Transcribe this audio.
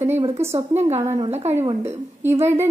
തന്നെ ഇവർക്ക് സ്വപ്നം കാണാനുള്ള കഴിവുണ്ട്. ഇവരുടെ